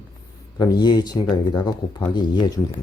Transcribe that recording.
그럼 2h니까 여기다가 곱하기 2 해주면 되겠네.